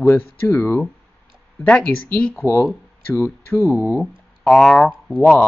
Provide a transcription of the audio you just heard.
With 2, that is equal to 2 Ry.